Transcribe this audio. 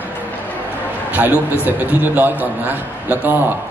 ถ่ายรูปไปเสร็จเป็นที่เรียบร้อยก่อนนะ แล้วก็